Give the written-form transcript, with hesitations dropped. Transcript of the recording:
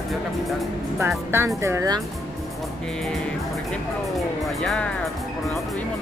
Ciudad capital. Bastante, ¿verdad? Porque, por ejemplo, allá por donde nosotros vivimos.